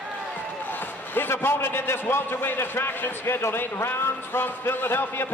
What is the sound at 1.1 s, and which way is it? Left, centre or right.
A man's voice, left.